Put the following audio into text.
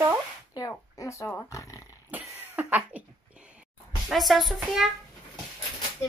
Jo, jeg sover. Hvad så, Sofia?